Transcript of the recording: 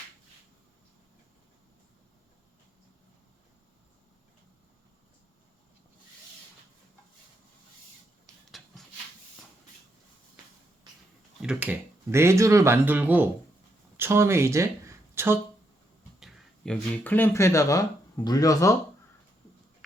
이렇게 네 줄을 만들고 처음에 이제 첫 여기 클램프에다가 물려서.